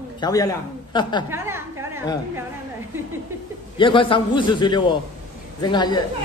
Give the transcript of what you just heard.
漂不漂亮？漂亮漂亮，挺漂亮的。也快上50岁了哦，人还。